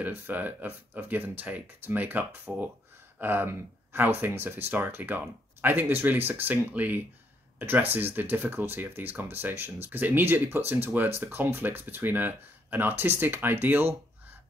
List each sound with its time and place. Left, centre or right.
0.0 s speech: right
2.5 s speech: centre
3.2 s speech: right